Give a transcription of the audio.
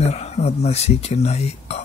R относительно ИА.